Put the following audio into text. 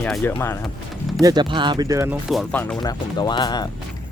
เยอะมากนะครับอยากจะพาไปเดินตรงสวนฝั่งนู้นนะผมแต่ว่า